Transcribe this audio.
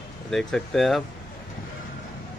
देख सकते हैं आप।